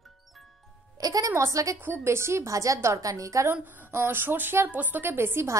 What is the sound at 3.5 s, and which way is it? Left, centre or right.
A woman's voice, right.